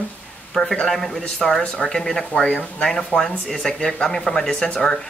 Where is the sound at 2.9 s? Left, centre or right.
Centre.